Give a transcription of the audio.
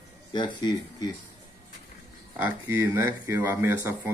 E aqui, né, que eu armei essa fonte.